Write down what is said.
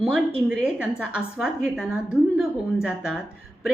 मन इंद्रिये त्यांचा आस्वाद घेताना धुंद होऊन जातात.